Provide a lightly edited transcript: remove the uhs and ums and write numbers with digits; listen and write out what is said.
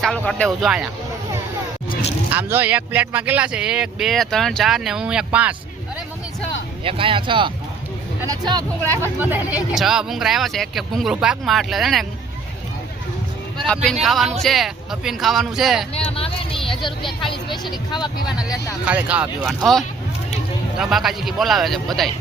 ચાલુ કરી દેવું. જો અહીંયા આમ જો, એક પ્લેટમાં કેટલા છે? એક, બે, ત્રણ, ચાર ને હું એક, પાંચ. અરે મમ્મી, છ. એક અહીંયા છ. અને છ ભૂંગળા આવ્યા છે બધાને એક એક. છ ભૂંગળા આવ્યા છે, એક એક ભૂંગળું ભાગમાં, એટલે છે ને હપીન ખાવાનું છે, હપીન ખાવાનું છે. મેળામાં આવે ને 1000 રૂપિયા ખાલી સ્પેશિયલી ખાવા પીવાના લેતા આવે. ખાલી ખાવા પીવાનું હો. તો બાકાજી કી બોલાવે છે બધાય.